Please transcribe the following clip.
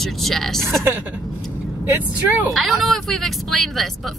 Your chest. It's true. I don't know if we've explained this, but